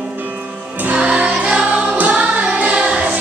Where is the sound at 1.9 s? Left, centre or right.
Right.